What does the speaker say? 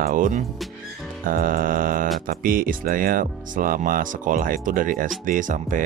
Tahun. Tapi istilahnya selama sekolah itu dari SD sampai